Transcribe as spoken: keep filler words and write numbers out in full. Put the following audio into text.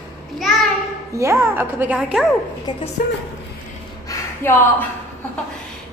Bye. Yeah, okay, we gotta go. We gotta go swimming. Y'all.